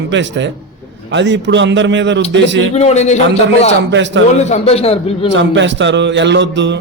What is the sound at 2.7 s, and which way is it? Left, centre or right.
Speech, left.